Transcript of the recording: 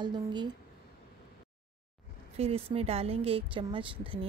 दूंगी। फिर इसमें डालेंगे 1 चम्मच धनिया।